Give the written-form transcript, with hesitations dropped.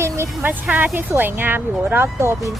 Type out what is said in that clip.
มีธรรมชาติที่สวยงามอยู่รอบตัวบิน